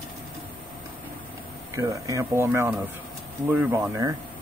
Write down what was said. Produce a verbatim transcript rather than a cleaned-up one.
Get an ample amount of lube on there.